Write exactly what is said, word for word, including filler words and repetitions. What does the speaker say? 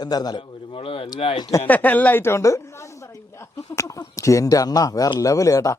എന്തായിരുന്നാലും കുരുമുളകും എല്ലാ ഐറ്റം. എല്ലാ ഐറ്റം ഉണ്ട്. എന്റെ അണ്ണ, വേറെ ലെവൽ കേട്ടാ.